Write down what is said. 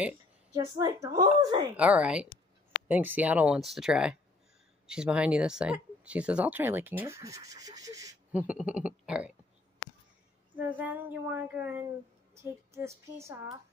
Just lick the whole thing. All right. I think Seattle wants to try. She's behind you this side. She says, I'll try licking it. All right. So then you want to go ahead and take this piece off.